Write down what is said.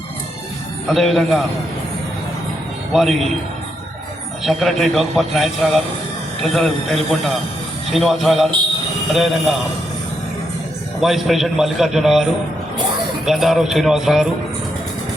అదేవిధంగా వారి సెక్రటరీ డోకపర్తి నాగేశ్వరరావు గారు, ట్రెజరర్ తేలికొండ శ్రీనివాసరావు గారు, అదేవిధంగా వైస్ ప్రెసిడెంట్ మల్లికార్జున గారు, గంధారావు శ్రీనివాసరావు గారు.